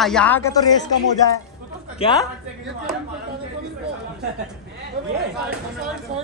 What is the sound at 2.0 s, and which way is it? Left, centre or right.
Speech, left.